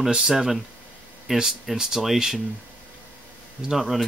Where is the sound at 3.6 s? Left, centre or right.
Centre.